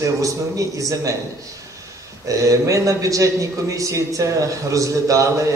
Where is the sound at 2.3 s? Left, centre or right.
Right.